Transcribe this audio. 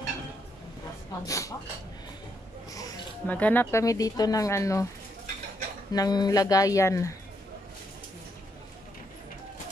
Maghanap kami dito ng ano, ng lagayan.